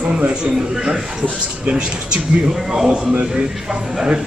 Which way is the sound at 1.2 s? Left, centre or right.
Right.